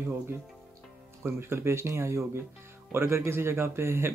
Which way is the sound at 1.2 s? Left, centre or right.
Right.